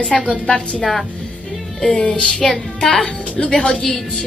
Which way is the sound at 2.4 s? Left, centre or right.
Centre.